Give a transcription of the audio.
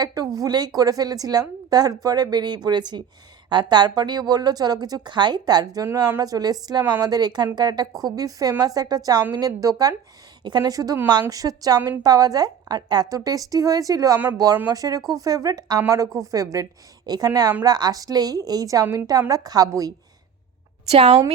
একটু ভুলেই করে ফেলেছিলাম, তারপরে বেরিয়ে পড়েছি। আর তারপরেই বললো চলো কিছু খাই, তার জন্য আমরা চলে এসেছিলাম আমাদের এখানকার একটা খুবই ফেমাস একটা চাউমিনের দোকান। এখানে শুধু মাংসের চাউমিন পাওয়া যায়, আর এত টেস্টি হয়েছিল, আমার বরমশাইয়েরও খুব ফেভারেট, আমারও খুব ফেভারেট। এখানে আমরা আসলেই এই চাউমিনটা আমরা খাবোই। চাউমিন।